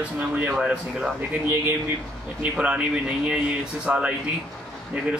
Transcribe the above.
उसमें मुझे वायरस निकला। लेकिन ये गेम भी इतनी पुरानी भी नहीं है, ये इसी साल आई थी, लेकिन।